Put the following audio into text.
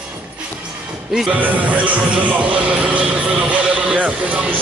Yeah.